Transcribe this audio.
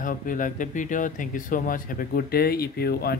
Hope you like the video. Thank you so much. Have a good day. If you want